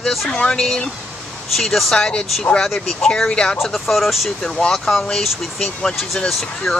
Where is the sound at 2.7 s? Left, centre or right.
Centre.